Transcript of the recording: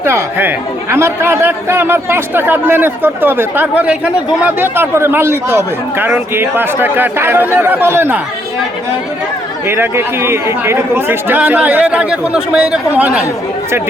হ্যাঁ। আমার কার্ড একটা, আমার 5টা কার্ড ম্যানেজ করতে হবে, তারপরে এখানে জমা দিয়ে তারপরে মাল নিতে হবে। কারণ কি এই 5টা কার্ড? কারণ এরা বলে না। এর আগে কি এরকম সিস্টেম? না না, এর আগে কোনো সময় এরকম হয় নাই। আচ্ছা।